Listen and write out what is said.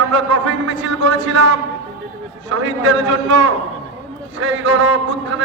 আমরা কফিন মিছিল করেছিলাম শহীদদের জন্য, সেই গণ অভ্যুত্থানের।